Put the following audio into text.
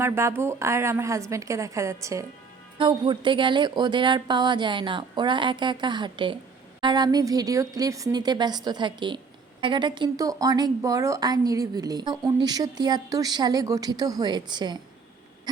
আমার বাবু আর আমার হাজব্যান্ডকে দেখা যাচ্ছে। কোথাও ঘুরতে গেলে ওদের আর পাওয়া যায় না, ওরা একা একা হাঁটে, আর আমি ভিডিও ক্লিপস নিতে ব্যস্ত থাকি। জায়গাটা কিন্তু অনেক বড় আর নিরিবিলি। 1973 সালে গঠিত হয়েছে।